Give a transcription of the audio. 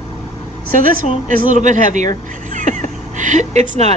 So this one is a little bit heavier. It's not